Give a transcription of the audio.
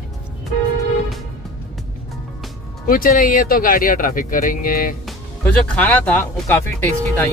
कुछ नहीं है तो गाड़ियाँ ट्रैफिक करेंगे। तो जो खाना था वो काफ़ी टेस्टी था।